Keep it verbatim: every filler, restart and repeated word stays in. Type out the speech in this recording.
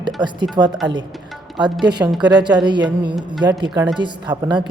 अस्तित्वात आले. आद्य शंकराचार्य यांनी या ठिकाणाची स्थापना.